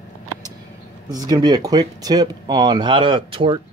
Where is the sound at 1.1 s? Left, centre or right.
Centre.